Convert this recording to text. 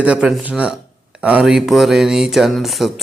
Pension അറിയിപ്പ് അറിയാൻ ഈ ചാനൽ.